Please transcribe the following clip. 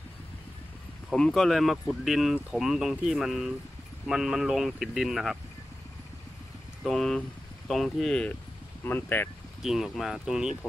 ผมก็เลยมาขุดดินถมตรงที่มันลงติดดินนะครับ ตรงที่ มันแตกกิ่งออกมาตรงนี้ผม